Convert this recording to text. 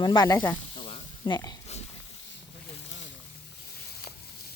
มันบ้านได้ซะ แน่